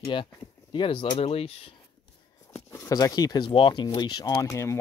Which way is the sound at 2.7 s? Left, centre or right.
Left.